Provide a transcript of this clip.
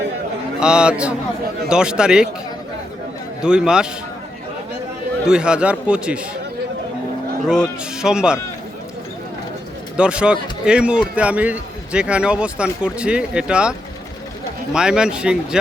আজ 10 তারিখ 2 মাস 2025 রোজ সোমবার। দর্শক, এই মুহূর্তে আমি যেখানে অবস্থান করছি এটা ময়মনসিংহ।